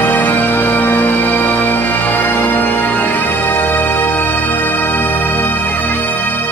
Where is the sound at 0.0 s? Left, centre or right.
Left.